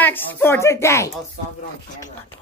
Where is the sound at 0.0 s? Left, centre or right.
Centre.